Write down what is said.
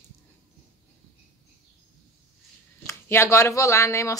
E agora eu vou lá, né, mostrar.